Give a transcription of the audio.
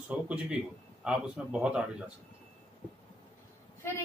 हो, कुछ भी हो, आप उसमें बहुत आगे जा सकते हो। फिर।